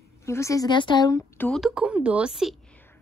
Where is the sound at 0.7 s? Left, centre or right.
Left.